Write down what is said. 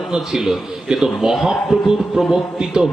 ছিল, কিন্তু মহাপ্রভুর প্রবর্তিত।